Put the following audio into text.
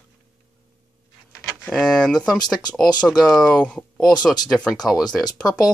And the thumbsticks also go all sorts of different colors. There's purple.